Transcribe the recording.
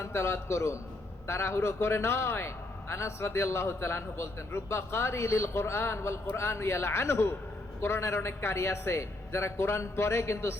তেলাওয়াত করুন, তাড়াহুড়ো করে নয়। আনাস রাদিয়াল্লাহু তাআলা আনহু বলতেন, রুব্বা কারি লিল কোরআন ওয়াল কোরআন ইয়ালআনহু। কোরআনের অনেক কারি আছে যারা কোরআন পড়ে কিন্তু।